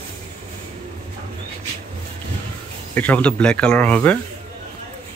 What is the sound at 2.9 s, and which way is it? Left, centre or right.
Speech, centre.